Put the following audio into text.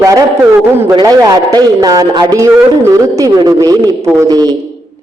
வரப்போகும் விளையாட்டை நான் அடியோடு நிறுத்தி விடுவேன் இப்போதே.